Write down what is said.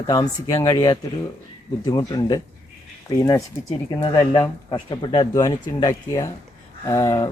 താമസിക്കാൻ കഴിയാത്തൊരു ബുദ്ധിമുട്ടുണ്ട്. അപ്പോൾ ഈ നശിപ്പിച്ചിരിക്കുന്നതെല്ലാം കഷ്ടപ്പെട്ട് അധ്വാനിച്ചുണ്ടാക്കിയ.